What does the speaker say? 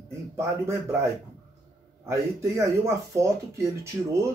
Em paleo-hebraico. Aí tem aí uma foto que ele tirou.